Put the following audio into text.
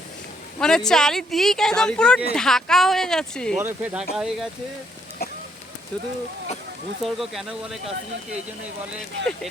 মানে চারিদিক একদম পুরো ঢাকা হয়ে গেছে, বরফে ঢাকা হয়ে গেছে। শুধু ভূস্বর্গ কেন বলে কাশ্মীরকে, এই জন্যই বলে।